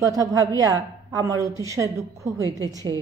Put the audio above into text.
কথা ভাবিয়া আমার অতিশয় দুঃখ হইতেছে।